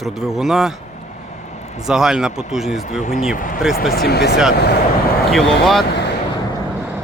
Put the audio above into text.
Двигуна. Загальна потужність двигунів 370 кВт.